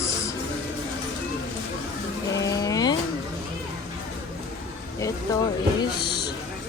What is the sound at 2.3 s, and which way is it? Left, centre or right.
Vehicle, centre.